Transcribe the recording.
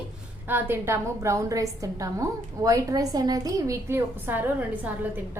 తింటాము, brown rice తింటాము. White rice అనేది వీక్లీ ఒకసారి 2 సార్లు తింటాము.